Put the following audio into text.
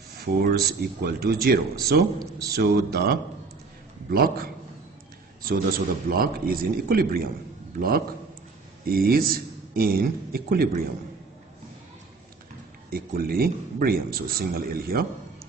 Force equal to 0. So the block is in equilibrium. Block is in equilibrium. Equilibrium. So single L here.